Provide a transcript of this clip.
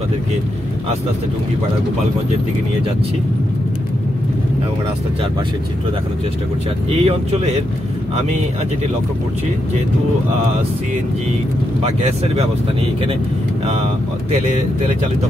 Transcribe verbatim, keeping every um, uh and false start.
আপনাদেরকে আস্তে আস্তে টুঙ্গিপাড়া গোপালগঞ্জের দিকে নিয়ে যাচ্ছি এবং রাস্তার চারপাশের চিত্র দেখানোর চেষ্টা করছি। আর এই অঞ্চলের আমি যেটি লক্ষ্য করছি, যেহেতু সিএনজি বা গ্যাসের ব্যবস্থা নেই এখানে, তেলে তেলে চালিত।